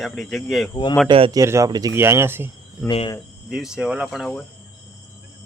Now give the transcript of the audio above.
આપણી જગ્યાએ હોવા માટે અત્યારે જો આપણી જગ્યા અહીંયા છે ને દિવસે ઓલા પણ હોય.